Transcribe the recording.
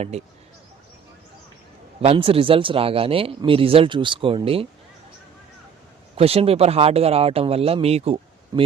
Once results రాగానే మీ result చూసుకోండి. Question paper హార్డ్గా రావటం వల్ల మీకు.